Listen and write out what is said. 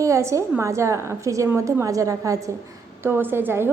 গেছে, মাজা ফ্রিজের মধ্যে মাজা রাখা আছে। তো সে যাই হোক।